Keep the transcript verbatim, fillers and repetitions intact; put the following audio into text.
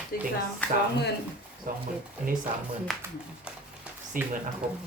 เต็งสามสองหมื่น สองหมื่นอันนี้สามหมื่น สี่หมื่นอ่ะครบ